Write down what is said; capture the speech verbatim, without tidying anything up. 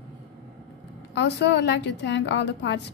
Also, I'd like to thank all the participants.